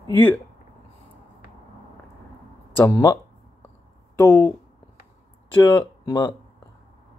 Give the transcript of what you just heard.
月怎么都这么。